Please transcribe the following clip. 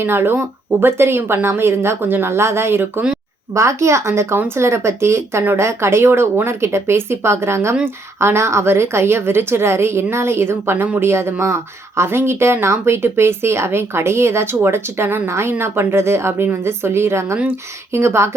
நாலும் உபத்திரியம் பண்ணாமல் இருந்தால் கொஞ்சம் நல்லா தான் இருக்கும். பாக்கியா அந்த கவுன்சிலரை பற்றி தன்னோட கடையோட ஓனர்கிட்ட பேசி பார்க்குறாங்க. ஆனால் அவர் கையை விரிச்சிடுறாரு. என்னால் எதுவும் பண்ண முடியாதுமா, அவங்கிட்ட நான் போயிட்டு பேசி அவன் கடையை ஏதாச்சும் உடச்சிட்டானா நான் என்ன பண்ணுறது அப்படின்னு வந்து சொல்லிடுறாங்க. இங்கே பாக்கியா.